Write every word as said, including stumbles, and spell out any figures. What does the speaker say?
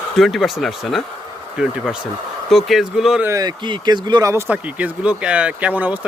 Twenty percent আসছে না? Twenty percent. তো কেসগুলোর আহ, কি কেসগুলোর অবস্থা কি? কেসগুলো কে- কেমন অবস্থা?